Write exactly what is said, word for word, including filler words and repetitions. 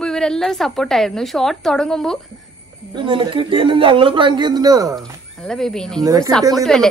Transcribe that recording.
ഇവരെല്ലാവരും സപ്പോർട്ടായിരുന്നു. ഷോർട്ട് തുടങ്ങുമ്പോ നിനക്ക് കിട്ടിയ ഞങ്ങള് പ്രാങ്ക് എന്തിനാ? അല്ല ബേബി, സപ്പോർട്ട് വേണ്ടേ?